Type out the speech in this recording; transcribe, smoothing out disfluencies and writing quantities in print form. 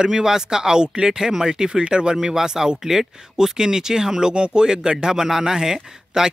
Vermiwash का outlet है, multi filter vermiwash outlet, उसके नीचे हम लोगों को एक गड्ढा बनाना है ताकि।